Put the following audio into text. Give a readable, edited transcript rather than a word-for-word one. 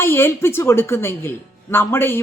ഏൽപ്പിച്ചു കൊടുക്കുന്നെങ്കിൽ നമ്മുടെ ഈ